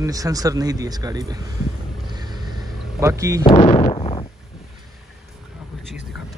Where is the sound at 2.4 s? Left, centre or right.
Centre.